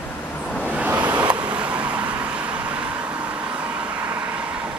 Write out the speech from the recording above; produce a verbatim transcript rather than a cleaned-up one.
(no speech)